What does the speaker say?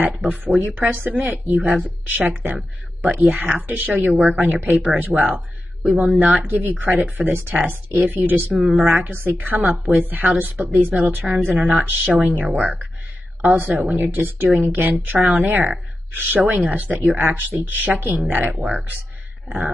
Before you press submit, you have checked them, but you have to show your work on your paper as well. We will not give you credit for this test if you just miraculously come up with how to split these middle terms and are not showing your work. Also, when you're just doing, again, trial and error, showing us that you're actually checking that it works.